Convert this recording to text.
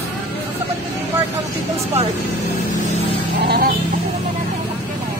Sa Manila Park ang People's Park. Asa naman natin ang sakyan?